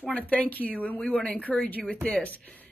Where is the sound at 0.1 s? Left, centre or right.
Left.